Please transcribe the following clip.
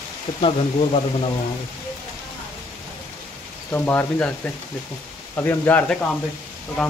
कितना घनघोर बादल बना हुआ वहाँ पे, तो हम बाहर भी नहीं जा सकते। देखो अभी हम जा रहे थे काम पे, तो काम।